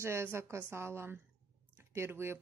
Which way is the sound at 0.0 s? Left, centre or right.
Right.